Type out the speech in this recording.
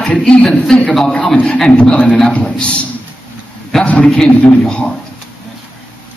Can even think about coming and dwelling in that place. That's what he came to do in your heart.